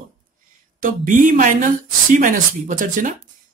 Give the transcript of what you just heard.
ତ B minus C minus B ପଚାରିছে ନା।